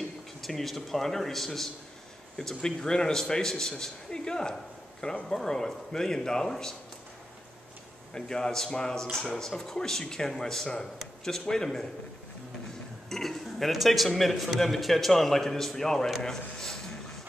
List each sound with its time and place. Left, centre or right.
0.4 s a man's voice: centre
8.1 s a man's voice: centre
13.1 s a man's voice: centre